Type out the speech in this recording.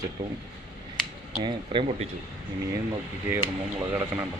ഇത്രയും പൊട്ടിച്ചു. ഇനിയും നോക്കിക്കേ, നമ്മൾ മുളക് കിടക്കണുണ്ടോ.